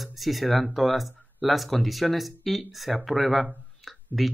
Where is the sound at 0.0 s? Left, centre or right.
Centre.